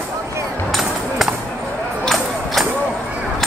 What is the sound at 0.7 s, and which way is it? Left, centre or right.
Music, centre.